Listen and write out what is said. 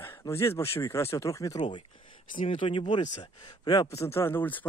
Но здесь борщевик растет трехметровый. С ним никто не борется. Прямо по центральной улице.